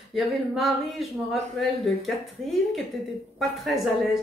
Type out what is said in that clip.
Il y avait le mari, je me rappelle, de Catherine, qui n'était pas très à l'aise.